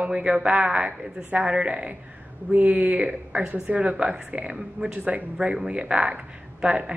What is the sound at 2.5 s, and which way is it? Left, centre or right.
A woman's voice, right.